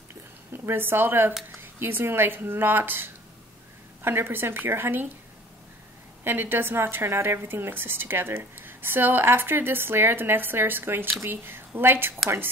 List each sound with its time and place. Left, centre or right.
0.1 s a sound: right
1.6 s a woman's voice: right
6.2 s a woman's voice: right